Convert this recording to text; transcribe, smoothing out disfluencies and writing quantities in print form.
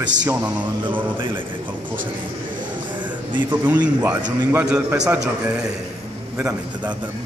Impressionano nelle loro tele, che è qualcosa di proprio un linguaggio del paesaggio che è veramente da